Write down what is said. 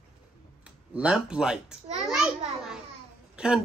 Lamplight. Lamplight.